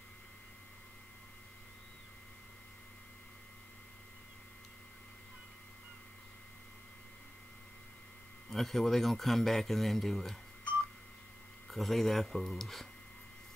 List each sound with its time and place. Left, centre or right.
8.5 s speech: centre
11.7 s speech: centre